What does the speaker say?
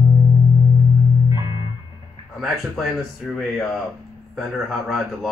I'm actually playing this through a Fender Hot Rod Deluxe.